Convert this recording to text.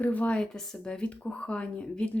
Закриваєте себе від кохання, від